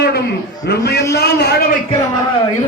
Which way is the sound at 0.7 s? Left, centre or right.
Left.